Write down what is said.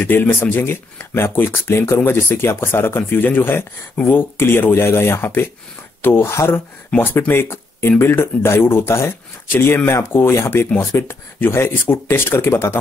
Detail में समझेंगे, मैं आपको एक्सप्लेन करूंगा जिससे कि आपका सारा कंफ्यूजन जो है वो क्लियर हो जाएगा यहाँ पे। तो हर मॉस्फेट में एक इनबिल्ट डायोड होता है। चलिए मैं आपको यहाँ पे एक मॉस्फेट जो है इसको टेस्ट करके बताता